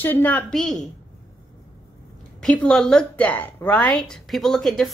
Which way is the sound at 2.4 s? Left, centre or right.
Centre.